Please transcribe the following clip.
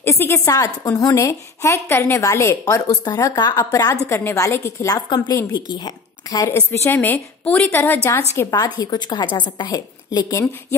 इसी के साथ उन्होंने हैक करने वाले और उस तरह का अपराध करने वाले के खिलाफ कंप्लेन भी की है। खैर, इस विषय में पूरी तरह जांच के बाद ही कुछ कहा जा सकता है, लेकिन यह।